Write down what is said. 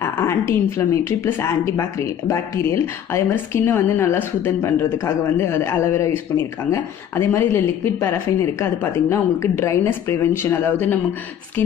Anti inflammatory plus anti bacterial. அதே மாதிரி ஸ்கின்னை வந்து நல்லா சூதன் பண்ணுறதுக்காக வந்து அது aloe vera use பண்ணியிருக்காங்க. அதே மாதிரி இதில் லிக்விட் பேராஃபைன் இருக்குது. அது பார்த்திங்கன்னா உங்களுக்கு ட்ரைனஸ் ப்ரிவென்ஷன், அதாவது நம்ம ஸ்கின்.